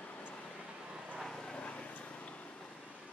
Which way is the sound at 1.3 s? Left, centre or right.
Centre.